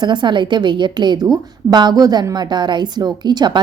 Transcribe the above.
గసగసాలు అయితే వేయట్లేదు, బాగోదన్నమాట రైస్లోకి. చపాతీ.